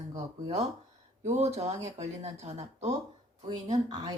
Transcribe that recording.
거고요. 요 저항에 걸리는 전압도 V는